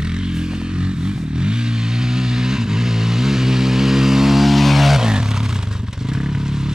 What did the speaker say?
(no speech)